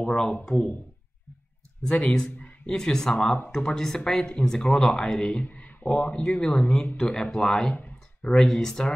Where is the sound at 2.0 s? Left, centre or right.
Centre.